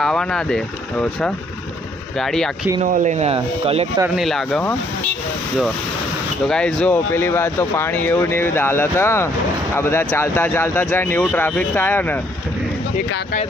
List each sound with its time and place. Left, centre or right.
0.0 s speech: centre
2.8 s speech: right
4.0 s speech: centre
6.5 s speech: centre